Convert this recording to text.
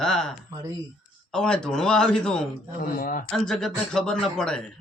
હા, હવે ધૂણવા આવી તું અને જગતને ખબર ન પડે.